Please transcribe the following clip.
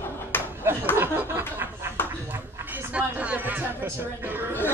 Just wanted to get the temperature in the room.